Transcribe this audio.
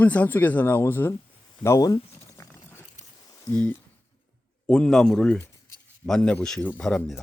산속에서 나온 이 온나무를 만나보시기 바랍니다.